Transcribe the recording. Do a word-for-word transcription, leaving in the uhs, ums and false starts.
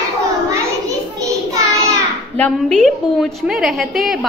कोमल जिसकी काया। लंबी पूंछ में रहते।